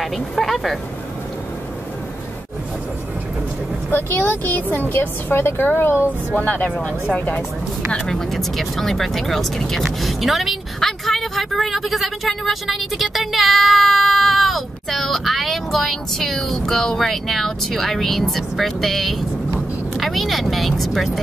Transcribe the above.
Driving forever. Looky, looky, some gifts for the girls. Well, not everyone. Sorry, guys. Not everyone gets a gift. Only birthday girls get a gift. You know what I mean? I'm kind of hyper right now because I've been trying to rush and I need to get there now! So I am going to go right now to Irene's birthday. Irene and Mang's birthday.